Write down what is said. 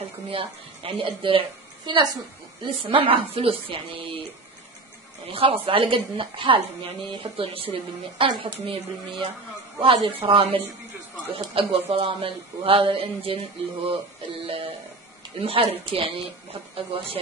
لكم اياه، يعني الدرع. في ناس لسه ما معاهم فلوس، يعني خلاص على قد حالهم، يعني يحطون 20%، أنا بحط 100%. وهذه الفرامل، بحط أقوى فرامل، وهذا ال engine اللي هو المحرك، يعني بحط أقوى شيء.